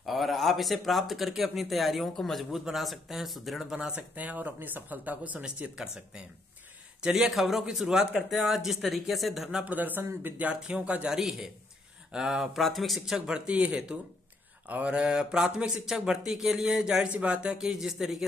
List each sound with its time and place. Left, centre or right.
0.0 s speech: centre
3.7 s speech: centre
4.1 s speech: right
5.8 s speech: centre
7.2 s speech: centre
9.7 s speech: right
10.3 s speech: right
11.1 s speech: centre
13.5 s speech: right
17.6 s speech: centre